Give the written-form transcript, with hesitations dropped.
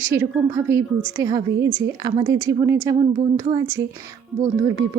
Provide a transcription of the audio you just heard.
সেরকমভাবেই বুঝতে হবে যে আমাদের জীবনে যেমন বন্ধু আছে, বন্ধুর বিপদ।